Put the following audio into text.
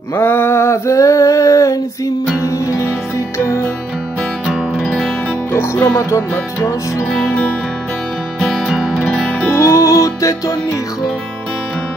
Μα δεν θυμήθηκα το χρώμα των ματιών σου, ούτε τον ήχο.